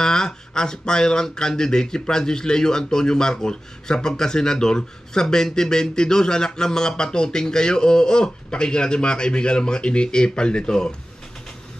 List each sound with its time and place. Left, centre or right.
0.0 s speech: centre